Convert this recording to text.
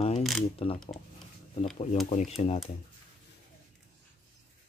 Ay, dito na po. Ito na po yung connection natin.